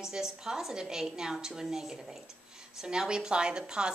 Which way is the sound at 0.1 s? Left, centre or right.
Centre.